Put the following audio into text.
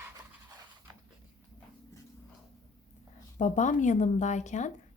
Babam yanımdayken.